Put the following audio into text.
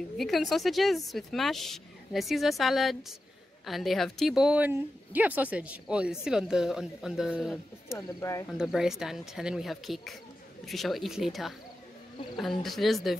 Vegan sausages with mash and a Caesar salad, and they have T-bone. Do you have sausage? Oh, it's still on the braai stand. And then we have cake, which we shall eat later. And there's the